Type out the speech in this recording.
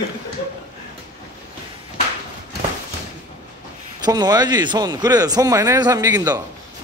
손 놓아야지, 손. 그래, 손 많이 내는 사람 이긴다.